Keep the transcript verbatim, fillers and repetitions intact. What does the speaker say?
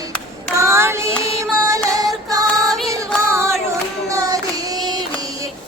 കാളിമലർക്കാവിൽ വാഴുന്ന ദേവിയെ.